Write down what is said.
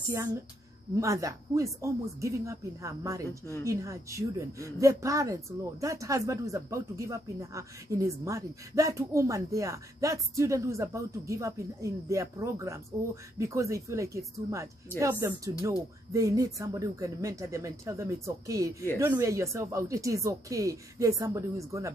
Young mother who is almost giving up in her marriage, in her children, the parents, Lord, that husband who is about to give up in his marriage, that woman there, that student who is about to give up in their programs, or because they feel like it's too much. Help them to know they need somebody who can mentor them and tell them it's okay. Don't wear yourself out. It is okay. There is somebody who is going to